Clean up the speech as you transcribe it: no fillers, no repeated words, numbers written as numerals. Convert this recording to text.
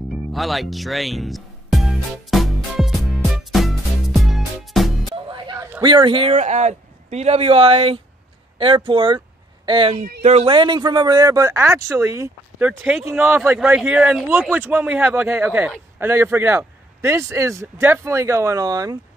I like trains. We are here at BWI Airport, and they're landing from over there, but actually they're taking off like right here, and look which one we have. Okay, I know you're freaking out. This is definitely going on.